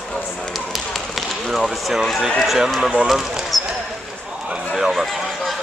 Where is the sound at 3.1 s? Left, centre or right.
Centre.